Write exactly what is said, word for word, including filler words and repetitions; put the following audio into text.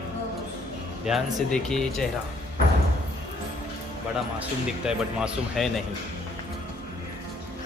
ध्यान से देखिए, ये चेहरा बड़ा मासूम दिखता है, बट मासूम है नहीं.